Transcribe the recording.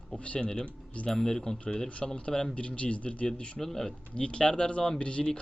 Ofise inelim. İzlenmeleri kontrol edelim. Şu anda muhtemelen birinciyizdir diye düşünüyordum. Evet. Geeklerde her zaman birinciliği.